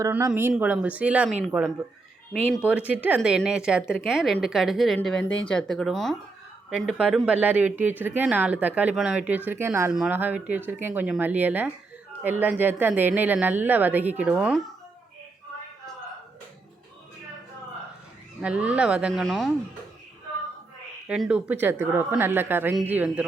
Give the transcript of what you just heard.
அப்புறம்னா மீன் குழம்பு, சீலா மீன் குழம்பு. மீன் பொரிச்சிட்டு அந்த எண்ணெயை சேர்த்துருக்கேன். 2 கடுகு, 2 வெந்தயம் சேர்த்துக்கிடுவோம். 2 பரும்பல்லாரி வெட்டி வச்சுருக்கேன். 4 தக்காளி பழம் வெட்டி வச்சுருக்கேன். 4 மிளகா வெட்டி வச்சுருக்கேன். கொஞ்சம் மல்லி இலை எல்லாம் சேர்த்து அந்த எண்ணெயில் நல்லா வதக்கிக்கிடுவோம். நல்லா வதங்கணும். 2 உப்பு சேர்த்துக்கிடுவோம். அப்போ நல்லா கரைஞ்சி வந்துடும்.